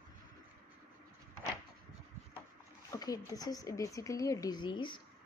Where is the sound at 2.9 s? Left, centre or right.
Centre.